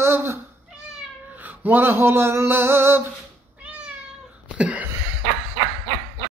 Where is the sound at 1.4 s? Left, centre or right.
Right.